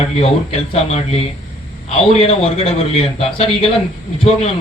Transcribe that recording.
ಮಾಡ್ಲಿ, ಅವ್ರ ಕೆಲಸ ಮಾಡ್ಲಿ, ಅವ್ರು ಏನೋ ಹೊರಗಡೆ ಬರ್ಲಿ ಅಂತ. ಸರ್, ಈಗೆಲ್ಲ ನಿಜವಾಗ್ಲೂ ನಾನು.